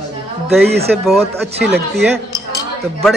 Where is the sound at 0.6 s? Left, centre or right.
Right.